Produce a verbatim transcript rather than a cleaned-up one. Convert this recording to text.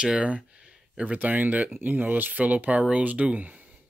Share everything that, you know, us fellow pyros do.